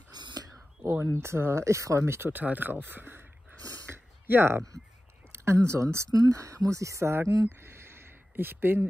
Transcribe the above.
Und ich freue mich total drauf. Ja, ansonsten muss ich sagen, ich bin